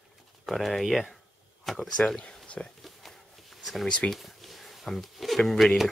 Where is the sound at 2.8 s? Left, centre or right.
Centre.